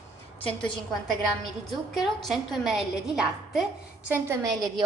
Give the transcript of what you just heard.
150 g di zucchero, 100 ml di latte, 100 ml di